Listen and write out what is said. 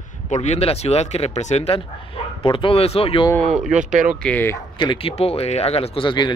Por bien de la ciudad que representan. Por todo eso, yo espero que el equipo haga las cosas bien.